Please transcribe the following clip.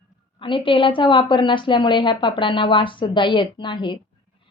आणि तेलाचा वापर नसल्यामुळे ह्या पापडांना वाससुद्धा येत नाही.